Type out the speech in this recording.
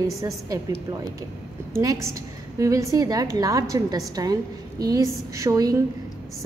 Epiploicae. Next, we will see that large intestine is showing